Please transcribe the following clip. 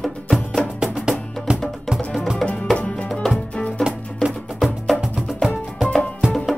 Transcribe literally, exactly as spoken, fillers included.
(no speech)